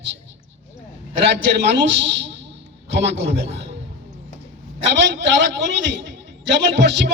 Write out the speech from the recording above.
রাজ্যের মানুষ ক্ষমা করবে না এবং তারা কোনোদিন, যেমন পশ্চিমবঙ্গ।